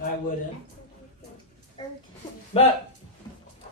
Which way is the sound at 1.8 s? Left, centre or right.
Centre.